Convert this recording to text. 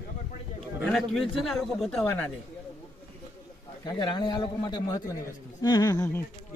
એના ક્વીન છે ને આ લોકો બતાવવાના છે, કારણ કે રાણી આ લોકો માટે મહત્વની વસ્તુ છે.